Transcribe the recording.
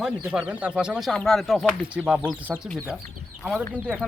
হয় নিতে পারবেন। তার পাশাপাশি আমরা আরেকটা অফার দিচ্ছি বা বলতে চাচ্ছি যেটা, আমাদের কিন্তু এখানে।